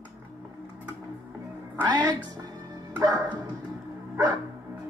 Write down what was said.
Rags!